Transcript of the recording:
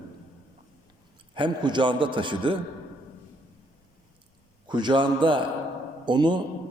Hem kucağında taşıdı, kucağında onu.